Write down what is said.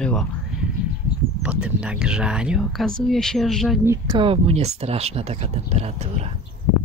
Po tym nagrzaniu okazuje się, że nikomu nie straszna taka temperatura.